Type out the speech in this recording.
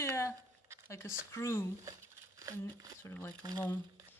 Yeah, like a screw, and sort of like a long.